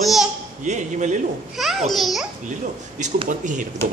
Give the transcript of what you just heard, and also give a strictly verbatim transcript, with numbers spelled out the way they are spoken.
ये ये मैं ले लूँ? हाँ, ले लो। ले लो इसको, बंद यहीं रख दो।